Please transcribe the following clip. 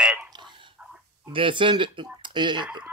They send.